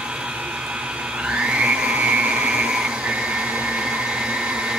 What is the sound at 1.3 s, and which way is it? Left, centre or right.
Blender, centre.